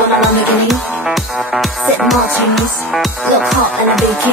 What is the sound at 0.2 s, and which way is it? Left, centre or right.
Music, centre.